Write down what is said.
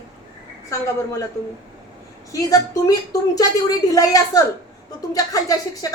सांगा बरं मला तुम्ही. ही जर तुम्ही तुमच्यात एवढी ढिलाई असेल तर तुमच्या खालच्या शिक्षक.